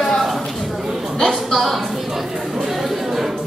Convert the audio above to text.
네? 맛있다.